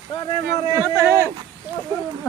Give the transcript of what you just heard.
अरे मरे।